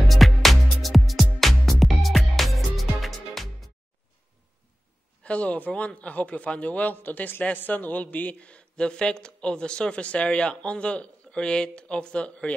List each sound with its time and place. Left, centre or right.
0.1 s music: centre
5.2 s speech: left